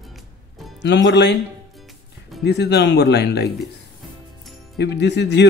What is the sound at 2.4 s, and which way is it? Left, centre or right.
Speech, left.